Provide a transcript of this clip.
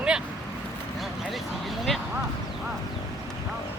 เนี้ย หมายเลข 4ยืนตรงเนี้ย